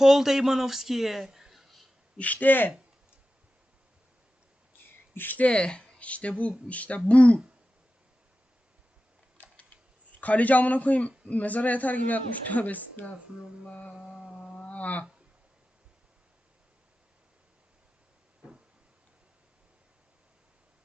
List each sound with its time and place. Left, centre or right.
0.0 s speech: centre
2.1 s a man's voice: left
5.1 s a man's voice: left
5.4 s speech: centre
9.4 s typing: left
10.2 s a man's voice: left
14.4 s cattle: centre
14.7 s cattle: left
18.4 s a sound: right